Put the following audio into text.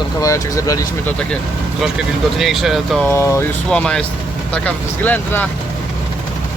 Kawałeczek zebraliśmy, to takie troszkę wilgotniejsze, to już słoma jest taka względna.